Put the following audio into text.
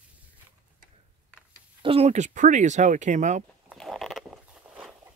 Doesn't look as pretty as how it came out.